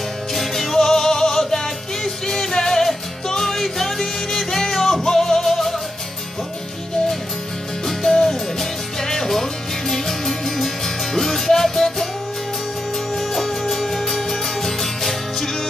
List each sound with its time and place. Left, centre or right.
0.3 s music: centre
7.8 s music: centre
13.1 s music: centre